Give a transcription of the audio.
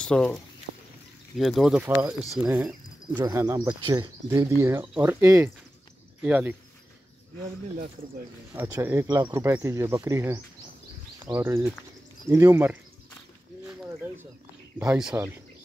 तो ये दो दफ़ा इसने जो है ना बच्चे दे दिए हैं। और ये वाली? लाख रुपए। अच्छा, 1 लाख रुपए की ये बकरी है। और इनकी उम्र 2.5 साल।